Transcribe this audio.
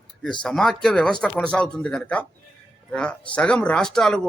ఇది సమాఖ్య వ్యవస్థ కొనసాగుతుంది కనుక సగం రాష్ట్రాలు.